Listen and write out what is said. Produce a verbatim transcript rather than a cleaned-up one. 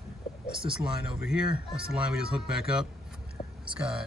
That's this line over here. That's the line we just hooked back up. It's got